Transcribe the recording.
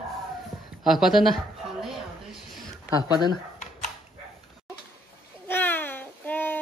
啊，关灯了。好累啊，我。啊，关灯了。